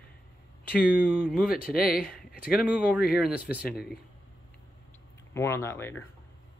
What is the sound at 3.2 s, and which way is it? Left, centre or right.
Speech, centre.